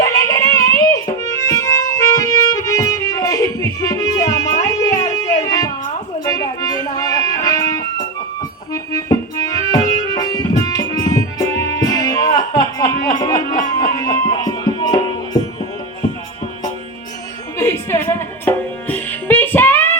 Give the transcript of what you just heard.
চলে গেলে এই পৃথিবীতে আমায় যে আর কেউ মা বলে ডাকবে না। বিশে।